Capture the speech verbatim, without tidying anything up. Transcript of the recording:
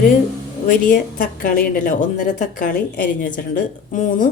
ഒരു വലിയ തക്കാളി ഉണ്ടല്ലോ, ഒന്നര തക്കാളി അരിഞ്ഞു വെച്ചിട്ടുണ്ട്. മൂന്ന്.